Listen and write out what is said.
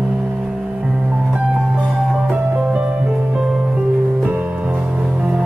(no speech)